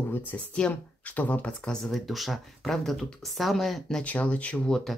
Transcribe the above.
С тем, что вам подсказывает душа. Правда, тут самое начало чего-то.